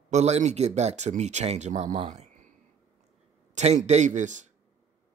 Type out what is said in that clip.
But let me get back to me changing my mind. Tank Davis.